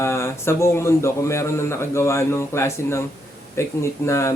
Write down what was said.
Sa buong mundo kung meron na nakagawa ng klase ng technique na.